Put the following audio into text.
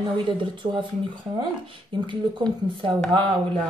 الا درتوها في ال micro-ondes يمكن لكم تنساوها ولا.